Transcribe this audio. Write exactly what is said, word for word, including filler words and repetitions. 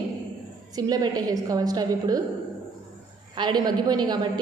సిమ్లో పెట్టేసుకోవాలి స్టవ్. ఇప్పుడు ఆల్రెడీ మగ్గిపోయినాయి కాబట్టి.